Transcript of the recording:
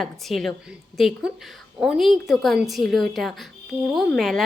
লাগছিল। দেখুন অনেক দোকান ছিল, এটা পুরো মেলা।